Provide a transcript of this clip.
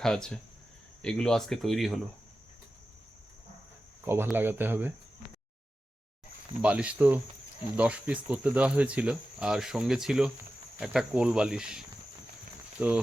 আছে, এগুলো আজকে তৈরি হলো। কভার লাগাতে হবে। বালিশ তো 10 পিস করতে দেওয়া হয়েছিল, আর সঙ্গে ছিল একটা কোল বালিশ। তো।